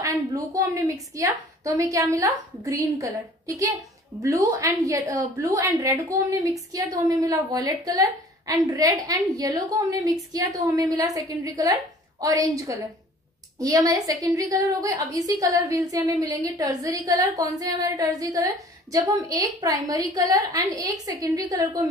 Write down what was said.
And blue को हमने mix किया तो हमें क्या मिला? Green colour. ठीक है, blue and red को हमने मिक्स किया तो हमें मिला violet colour, and red and yellow को हमने मिक्स किया तो हमें मिला secondary colour orange colour. ये हमारे सेकेंडरी कलर हो गए। अब इसी कलर व्हील से हमें मिलेंगे टर्सरी कलर। कौन से हमारे टर्सरी कलर? जब हम एक primary colour and एक सेकेंडरी कलर को